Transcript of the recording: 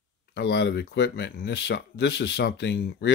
A lot of equipment, and this is something